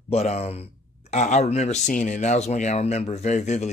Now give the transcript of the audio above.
But I remember seeing it. And that was one game I remember very vividly.